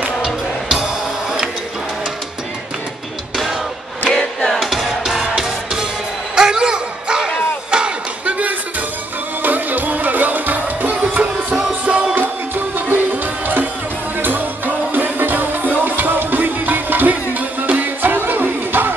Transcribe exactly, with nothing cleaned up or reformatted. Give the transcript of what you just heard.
Get the hell out of here. Hey, look, hey, hey, the nation don't know where you wanna go. Welcome to the soul, soul, rockin' to the beat. You wanna go, go, let me know, go, so we can get busy with my man Chucky.